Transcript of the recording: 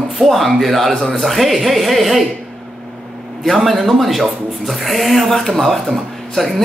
Vorhang, der da alles und ich sag, hey, hey, hey, hey, die haben meine Nummer nicht aufgerufen. Sagt, hey, hey, warte mal, warte mal. Ich sag, nee.